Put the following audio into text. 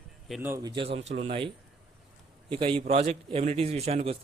ఎన్నో విద్యా సంస్థలు ఉన్నాయి. ఇక ఈ ప్రాజెక్ట్ ఎమ్యూనిటీస్ విషయానికి వస్తే.